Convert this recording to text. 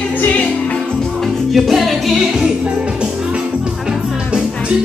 You better get here.